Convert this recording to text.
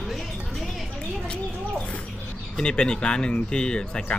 ที่นี่เป็นอีกร้านหนึ่งที่ใส่กาก